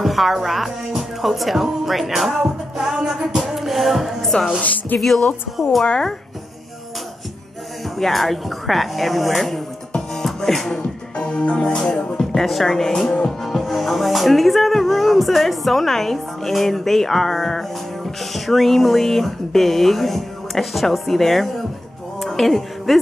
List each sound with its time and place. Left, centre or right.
0.0 s music: centre
4.2 s speech: centre
4.6 s speech: left
5.0 s speech: centre
8.0 s speech: centre
10.2 s music: centre
11.1 s speech: left
12.2 s speech: centre
22.2 s music: centre